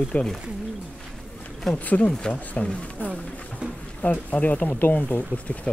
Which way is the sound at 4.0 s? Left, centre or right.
Left.